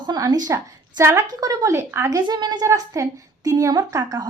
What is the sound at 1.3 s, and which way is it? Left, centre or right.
Speech, right.